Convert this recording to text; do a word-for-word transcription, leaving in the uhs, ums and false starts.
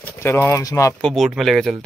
चलो हम इसमें आपको बूट में लेके चलते हैं।